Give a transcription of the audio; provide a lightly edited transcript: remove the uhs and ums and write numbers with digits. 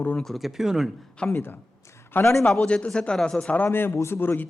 그렇게 표현을 합니다. 하나님 아버지의 뜻에 따라서 사람의 모습으로 이